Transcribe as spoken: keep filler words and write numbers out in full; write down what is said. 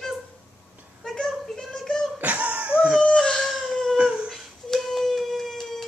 Let go. You gotta let go. Woo! Yay!